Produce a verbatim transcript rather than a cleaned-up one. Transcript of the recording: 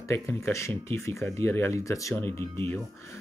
Tecnica scientifica di realizzazione di Dio.